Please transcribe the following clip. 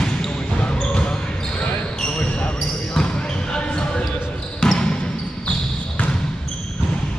You know which side we're gonna be on? What? You know which side we're gonna be on? Probably this one.